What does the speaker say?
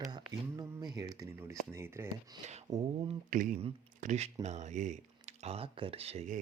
ಇನ್ನೊಮ್ಮೆ ಹೇಳ್ತೀನಿ ನೋಡಿ ಸ್ನೇಹಿತರೆ, ಓಂ ಕ್ಲೀಂ ಕೃಷ್ಣಾಯೇ ಆಕರ್ಷಯೇ.